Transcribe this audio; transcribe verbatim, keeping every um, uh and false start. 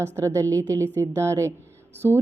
ಶಾಸ್ತ್ರದಲ್ಲಿ ತಿಳಿಸಿದ್ದಾರೆ. ಸೂರ್ಯ.